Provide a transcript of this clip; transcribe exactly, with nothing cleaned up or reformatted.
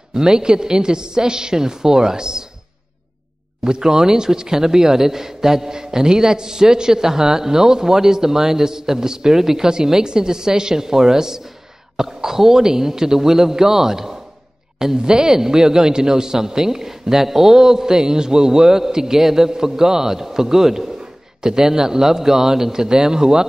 Maketh intercession for us with groanings which cannot be uttered, that and he that searcheth the heart knoweth what is the mind of the Spirit, because he makes intercession for us according to the will of God. And then we are going to know something, that all things will work together for God, for good, to them that love God and to them who are